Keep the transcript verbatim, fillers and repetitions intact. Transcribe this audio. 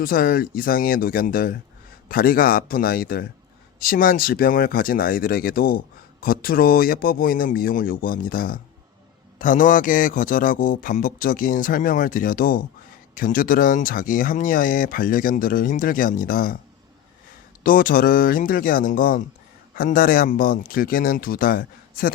살 이상의 노견들, 다리가 아픈 아이들, 심한 질병을 가진 아이들에게도 겉으로 예뻐 보이는 미용을 요구합니다. 단호하게 거절하고 반복적인 설명을 드려도 견주들은 자기 합리화에 반려견들을 힘들게 합니다. 또 저를 힘들게 하는 건 한 달에 한 번, 길게는 두 달, 세